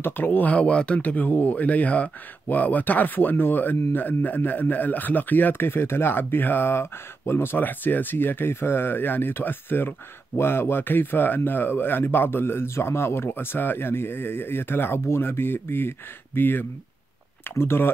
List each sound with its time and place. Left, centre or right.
0.0 s speech: left
0.5 s speech: left